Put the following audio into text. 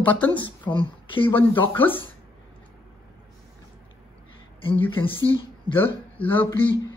Buttons from K1 Dockers, and you can see the lovely